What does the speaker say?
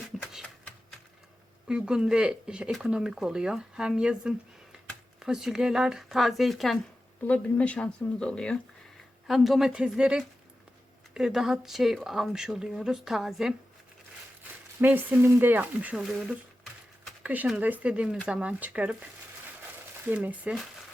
Uygun ve ekonomik oluyor. Hem yazın fasulyeler tazeyken bulabilme şansımız oluyor. Hem domatesleri daha şey almış oluyoruz, taze. Mevsiminde yapmış oluyoruz. Kışın da istediğimiz zaman çıkarıp yemesi.